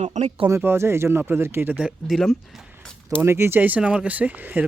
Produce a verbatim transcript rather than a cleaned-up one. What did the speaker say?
অনেক কমে পাওয়া যায়, এই জন্য আপনাদেরকে এটা দিলাম। তো অনেকেই চাইছেন আমার কাছে।